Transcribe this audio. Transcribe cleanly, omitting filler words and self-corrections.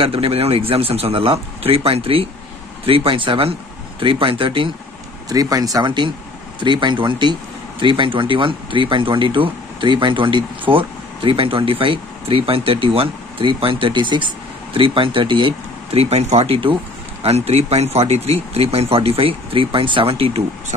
அடுத்தபடி பார்த்தீங்கன்னா உங்களுக்கு எக்ஸாம் சம்ஸ் வந்துடலாம். 3.3, 3.7, 3.13, 3.17, 3.20, 3.21, 3.22, 3.24, 3.25, 3.31, 3.36, 3.38, 3.42 and 3.43, 3.45, 3.72.